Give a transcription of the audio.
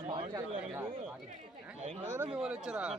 అదేనా మీ వాళ్ళు వచ్చారా?